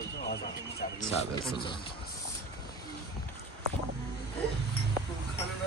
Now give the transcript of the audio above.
चाबेलसम्म।